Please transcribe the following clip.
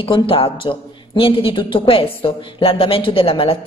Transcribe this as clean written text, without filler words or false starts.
Contagio. Niente di tutto questo. L'andamento della malattia.